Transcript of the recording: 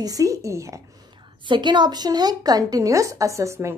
CCE है। Second option है continuous assessment.